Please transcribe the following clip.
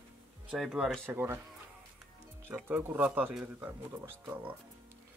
Se ei pyöri se kone. Sieltä on joku rata irti tai muuta vastaavaa.